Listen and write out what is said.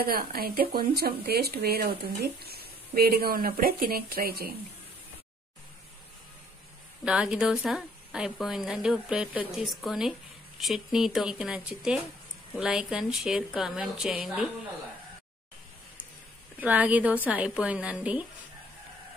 అయితే కొంచెం టేస్ట్ వేరవుతుంది. వేడిగా ఉన్నప్పుడే తినే ట్రై చేయండి. రాగి దోశ అయిపోయిందండి. ఒక ప్లేట్లో తీసుకొని చట్నీతో మీకు నచ్చితే like and share, comment చేయండి. రాగి దోశ అయిపోయిందండి.